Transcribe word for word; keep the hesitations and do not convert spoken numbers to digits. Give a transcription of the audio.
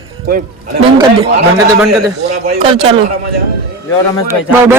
કોઈ બંધ કરી દે. બંધ કરી દે, બંધ કરી દે. કર ચાલુ. લ્યો રમેશભાઈ. બસ.